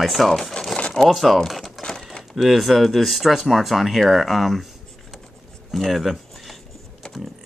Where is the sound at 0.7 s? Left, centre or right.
Centre.